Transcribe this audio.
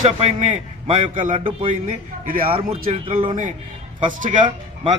పైనే మా యొక్క లడ్డు పోయింది. ఇది ఆర్మూర్ చరిత్రలోనే ఫస్ట్గా మా.